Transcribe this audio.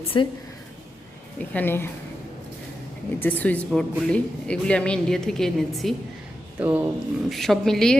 এখানে এই যে সুইচ বোর্ডগুলি, এগুলি আমি ইন্ডিয়া থেকে এনেছি। তো সব মিলিয়ে।